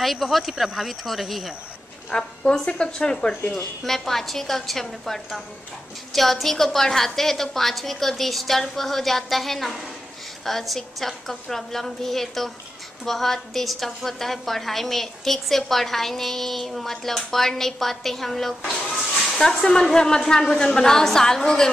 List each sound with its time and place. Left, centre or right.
0.0 s a woman's voice: centre
2.0 s speech: centre
3.5 s a woman's voice: centre